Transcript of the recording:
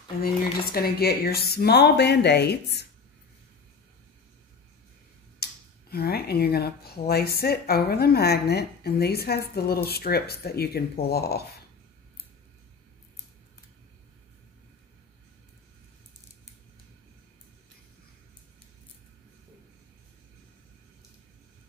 And then you're just going to get your small Band-Aids. All right, and you're going to place it over the magnet, and these has the little strips that you can pull off.